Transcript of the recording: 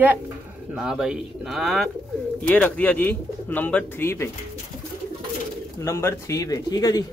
ना भाई ना, ये रख दिया जी नंबर 3 पे, नंबर 3 पे, ठीक है जी।